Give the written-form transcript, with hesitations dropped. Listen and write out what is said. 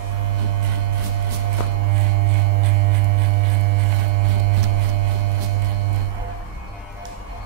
(no speech)